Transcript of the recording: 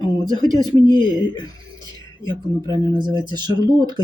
От, захотілося мені, як воно правильно називається, шарлотка.